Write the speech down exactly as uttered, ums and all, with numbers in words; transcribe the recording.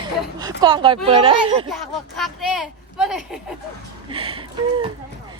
กล้องก่อยเปิดนะ อยากว่าคักเด้มาเลย